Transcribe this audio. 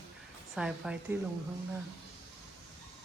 สายไฟที่ลงข้างล่าง